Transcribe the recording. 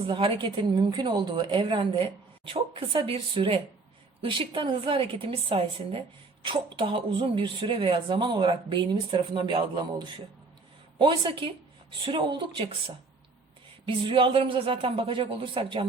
Hızlı hareketin mümkün olduğu evrende çok kısa bir süre ışıktan hızlı hareketimiz sayesinde çok daha uzun bir süre veya zaman olarak beynimiz tarafından bir algılama oluşuyor. Oysa ki süre oldukça kısa. Biz rüyalarımıza zaten bakacak olursak.